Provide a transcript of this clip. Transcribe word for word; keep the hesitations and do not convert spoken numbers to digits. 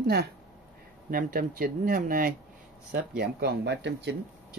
Ha. năm trăm chín mươi hôm nay shop giảm còn ba trăm chín mươi.